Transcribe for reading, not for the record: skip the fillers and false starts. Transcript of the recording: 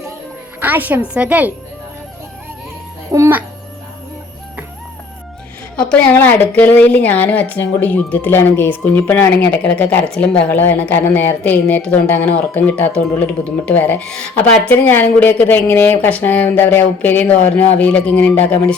ആശംസകൾ. ഉമ്മ. അപ്പോൾ ഞങ്ങൾ അടുക്കളയിൽ ഞാനും അച്ഛനും കൂടി യുദ്ധത്തിലാണ് കേസ്. കുഞ്ഞിപ്പനാണെങ്കിൽ ഇടയ്ക്കിടയ്ക്ക് കരച്ചിലും ബഹളമാണ്. കാരണം നേരത്തെ എഴുന്നേറ്റതുകൊണ്ട് അങ്ങനെ ഉറക്കം കിട്ടാത്തതുകൊണ്ടുള്ളൊരു ബുദ്ധിമുട്ട് വേറെ. അപ്പോൾ അച്ഛനും ഞാനും കൂടിയൊക്കെ ഇത് എങ്ങനെ കഷ്ണം എന്താ പറയുക ഉപ്പേരിയും തോരനും അവിയലൊക്കെ ഇങ്ങനെ ഉണ്ടാക്കാൻ വേണ്ടി.